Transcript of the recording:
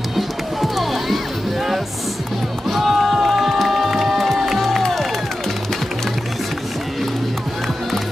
Yes.